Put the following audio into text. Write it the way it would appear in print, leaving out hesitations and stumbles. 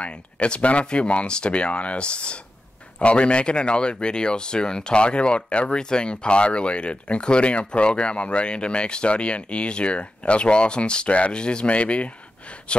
It's been a few months, to be honest. I'll be making another video soon talking about everything pi related, including a program I'm writing to make studying easier, as well as some strategies maybe. So